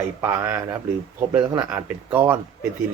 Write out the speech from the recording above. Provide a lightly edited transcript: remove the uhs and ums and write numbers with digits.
ปลานะครับ หรือพบในลักษณะอาจเป็นก้อนเป็นสี่